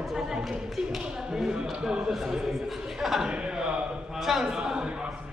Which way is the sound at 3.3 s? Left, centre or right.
Right.